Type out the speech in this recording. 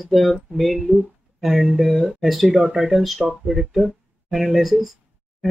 The main loop and st.title stock predictor analysis.